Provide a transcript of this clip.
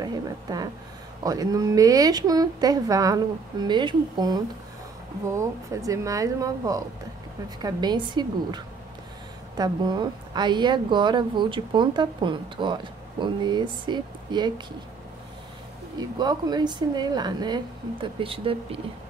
Arrematar. Olha, no mesmo intervalo, no mesmo ponto, vou fazer mais uma volta, que vai ficar bem seguro, tá bom? Aí, agora, vou de ponto a ponto, olha, vou nesse e aqui. Igual como eu ensinei lá, né? No tapete da pia.